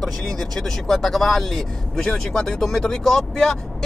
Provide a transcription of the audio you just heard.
Cilindri, 150 cavalli, 250 Nm di coppia.